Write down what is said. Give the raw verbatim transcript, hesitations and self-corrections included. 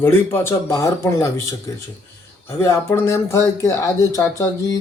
વળી પાછા બહાર પણ લાવી શકે છે. હવે આપણને એમ થાય કે આ જે ચાચાજી.